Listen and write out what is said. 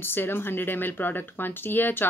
Serum 100 ml product quantity है।